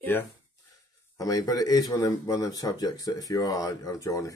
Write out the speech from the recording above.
Yeah. I mean, but it is one of them subjects that if you are, John, if